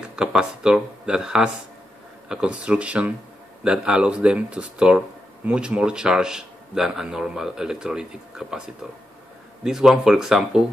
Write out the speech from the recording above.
Capacitor that has a construction that allows them to store much more charge than a normal electrolytic capacitor. This one, for example,